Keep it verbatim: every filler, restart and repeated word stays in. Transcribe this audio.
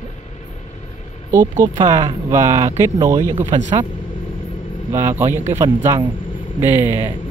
Ốp cốt pha và kết nối những cái phần sắt và có những cái phần răng để.